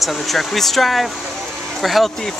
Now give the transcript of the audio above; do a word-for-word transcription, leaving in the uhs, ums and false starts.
On the truck. We strive for healthy.